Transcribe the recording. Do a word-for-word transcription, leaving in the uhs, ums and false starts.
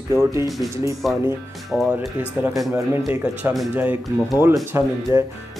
Security, बिजली, पानी और इस तरह का एनवायरनमेंट एक अच्छा मिल जाए, एक माहौल अच्छा मिल जाए।